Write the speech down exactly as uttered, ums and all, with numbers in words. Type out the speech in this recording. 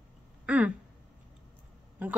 Mm.